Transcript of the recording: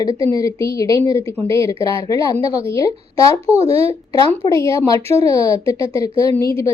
தடுத்து நிறுத்தி இடைநிறுத்தி கொண்டே இருக்கிறார்கள். அந்த வகையில் தற்போது ட்ரம்புடைய மற்றொரு திட்டத்திற்கு நீதிபதி